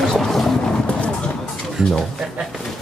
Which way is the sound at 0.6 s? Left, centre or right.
Left.